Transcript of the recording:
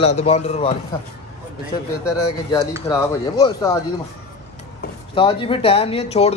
लद बाउंडर वाले, इससे बेहतर है कि जाली ख़राब हो जाए। वो उस्ताद जी, फिर टाइम नहीं है, छोड़।